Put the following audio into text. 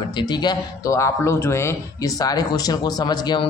ठीक है, तो आप लोग जो हैं ये सारे क्वेश्चन को समझ गए होंगे।